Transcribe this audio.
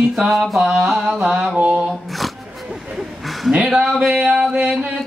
Badago. Nerabea denetik.